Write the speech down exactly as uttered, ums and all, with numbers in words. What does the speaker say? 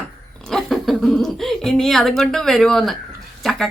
ഇനി അതും കൊണ്ടും വരുമോന്ന്. ചക്ക.